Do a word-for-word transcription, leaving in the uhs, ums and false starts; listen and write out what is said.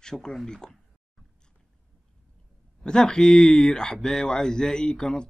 شكرا لكم. مساء الخير أحبائي وأعزائي قناة.